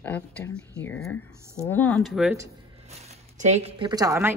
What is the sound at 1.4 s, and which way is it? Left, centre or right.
Speech, centre.